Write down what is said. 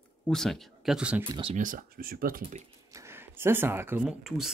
Ou 5. 4 ou 5 fils, c'est bien ça, je ne me suis pas trompé. Ça, c'est un raccordement tout